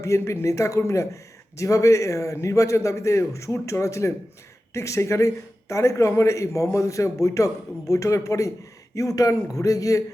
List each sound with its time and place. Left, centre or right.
0.0 s speech: left